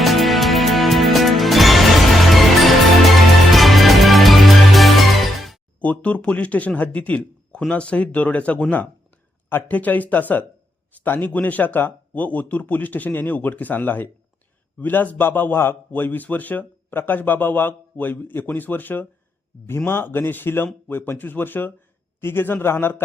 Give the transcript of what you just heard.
Otur police station हद्दीतील खुनासहित दरोड्याचा गुन्हा 48 तासात स्थानिक गुन्हे शाखा व ओतूर पोलीस स्टेशन यांनी उघडकीस आणला आहे. विलास बाबा वाघ वय 20 वर्ष, प्रकाश बाबा वाघ वय 19 वर्ष, भीमा गणेश हिलम वय 25 वर्ष, तिघेजण राहणार.